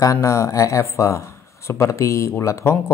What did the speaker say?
EF seperti ulat Hongkong.